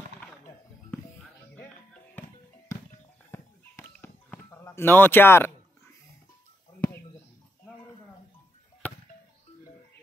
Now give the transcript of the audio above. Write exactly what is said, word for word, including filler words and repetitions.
नौ चार।